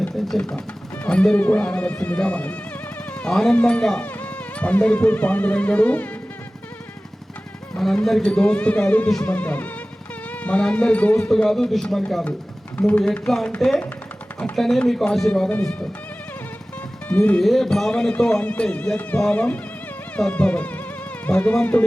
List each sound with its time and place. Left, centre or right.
0.1 s speech: centre
7.8 s speech: centre
9.2 s music: left
10.4 s speech: centre
11.3 s a man's voice: centre
12.9 s a man's voice: centre
15.3 s speech: centre
17.1 s speech: centre
17.4 s speech: centre